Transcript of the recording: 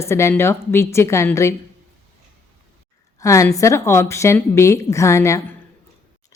President of which country? Answer option B, Ghana.